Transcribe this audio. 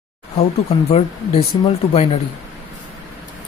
How to convert decimal to binary.